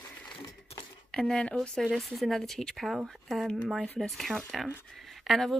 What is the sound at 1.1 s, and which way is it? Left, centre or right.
Speech, centre.